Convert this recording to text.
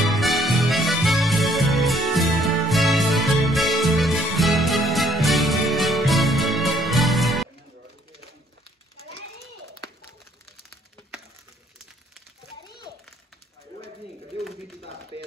Ô Edinho, cadê os vídeos da pedra?